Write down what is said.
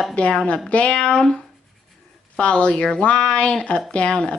Up, down, up, down. Follow your line, up, down, up,